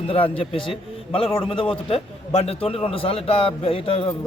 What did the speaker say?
అని చెప్పేసి మళ్ళీ రోడ్డు మీద పోతుంటే బండితో 2 సార్లు ఇట్లా.